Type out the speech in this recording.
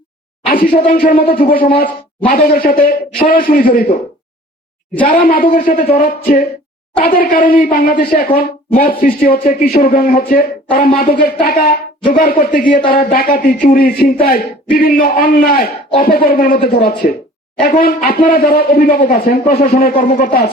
80% মতো যুব সমাজ মাদকের সাথে সরাসরি জড়িত। যারা মাদকের সাথে জড়াচ্ছে তাদের কারণেই বাংলাদেশে এখন মব সৃষ্টি হচ্ছে, কিশোর গ্যাং হচ্ছে। তারা মাদকের টাকা জোগাড় করতে গিয়ে তারা ডাকাতি, চুরি, ছিনতাই, বিভিন্ন অন্যায় অপকর্মের মধ্যে জড়াচ্ছে। এখন আপনারা যারা অভিভাবক আছেন, প্রশাসনের কর্মকর্তা আছেন।